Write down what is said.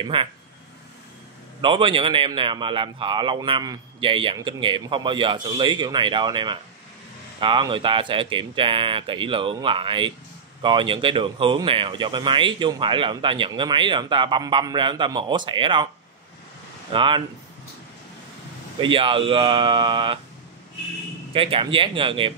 Ha. Đối với những anh em nào mà làm thợ lâu năm, dày dặn kinh nghiệm, không bao giờ xử lý kiểu này đâu anh em ạ. Đó, người ta sẽ kiểm tra kỹ lưỡng lại, coi những cái đường hướng nào cho cái máy, chứ không phải là chúng ta nhận cái máy là chúng ta băm băm ra, chúng ta mổ xẻ đâu. Đó. Bây giờ cái cảm giác nghề nghiệp.